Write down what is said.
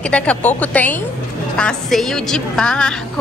Que daqui a pouco tem passeio de barco.